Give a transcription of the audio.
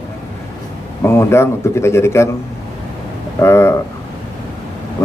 Mengundang untuk kita jadikan.